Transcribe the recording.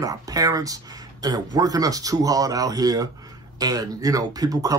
Our parents, and they're working us too hard out here. And, you know, people come.